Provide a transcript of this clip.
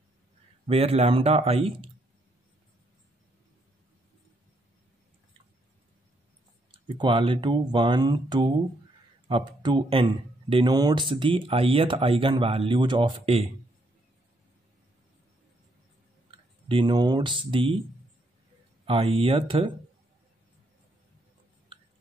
Where lambda I equal to 1, 2 up to n denotes the ith eigenvalues of A, denotes the ith